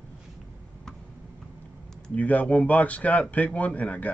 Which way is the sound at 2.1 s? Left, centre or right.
Centre.